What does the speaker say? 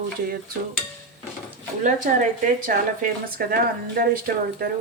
చేయొచ్చు. ఉలవచారు అయితే చాలా ఫేమస్ కదా, అందరూ ఇష్టపడతారు.